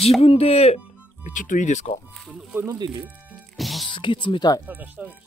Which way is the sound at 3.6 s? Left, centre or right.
Centre.